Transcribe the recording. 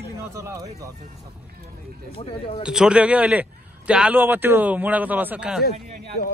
त्यो छोडिदियो कि अहिले त्यो आलु अब त्यो मुढाको तल छ कहाँ?